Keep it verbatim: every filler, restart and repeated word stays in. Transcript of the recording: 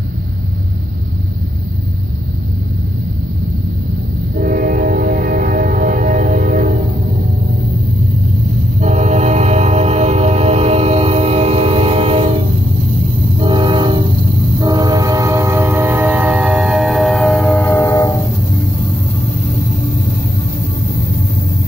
(no speech)